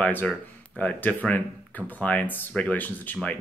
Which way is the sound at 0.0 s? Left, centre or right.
Left.